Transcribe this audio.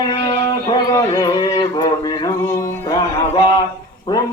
பொருளே ஓமெனும் பிரணவா.